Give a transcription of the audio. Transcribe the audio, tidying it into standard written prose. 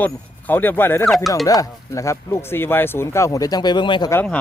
เขาเรียบร้อยเลยนะครับพี่น้องเด้อนะครับลูก CY 096เดี๋ยวจังไปเบิ่งไหมเขากำลังหา